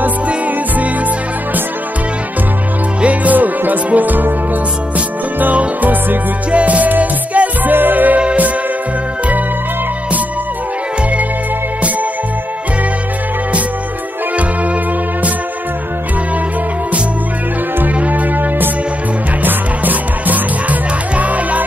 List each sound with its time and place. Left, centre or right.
3.0 s music: right
5.4 s music: right
8.2 s music: right
17.9 s music: right